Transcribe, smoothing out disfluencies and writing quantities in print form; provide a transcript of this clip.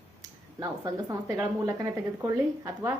ನಾವು ಸಂಘ ಸಂಸ್ಥೆಗಳ ಮೂಲಕನೇ ತೆಗೆದುಕೊಳ್ಳಿ ಅಥವಾ.